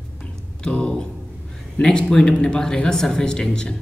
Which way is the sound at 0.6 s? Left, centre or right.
Centre.